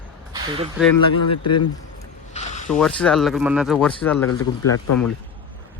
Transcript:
इथं ट्रेन लागली ना, ट्रेन वर्ष जायला लागेल म्हणा, वर्ष जायला लागेल तिकडून प्लॅटफॉर्मवर.